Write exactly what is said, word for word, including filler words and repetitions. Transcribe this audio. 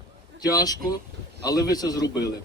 Тяжко, але ви це зробили.